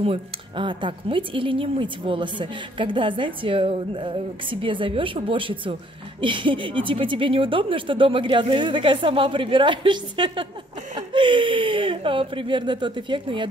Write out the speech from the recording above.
Думаю, так, мыть или не мыть волосы? Когда, знаете, к себе зовешь уборщицу, и типа тебе неудобно, что дома грязно, и ты такая сама прибираешься. Примерно тот эффект, но я